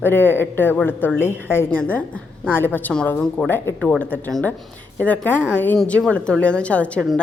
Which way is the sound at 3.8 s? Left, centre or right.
Centre.